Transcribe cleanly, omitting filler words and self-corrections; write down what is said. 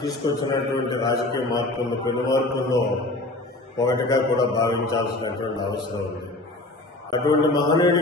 తీసుకొచ్చినటువంటి రాజకీయ మార్పుల్లో పెను మార్పుల్లో ఒకటిగా కూడా భావించాల్సినటువంటి అవసరం ఉంది. అటువంటి మహనీయుడి.